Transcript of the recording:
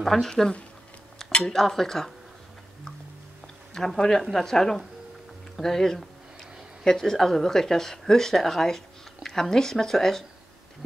Ganz schlimm. Südafrika. Wir haben heute in der Zeitung gelesen. Jetzt ist also wirklich das Höchste erreicht. Haben nichts mehr zu essen.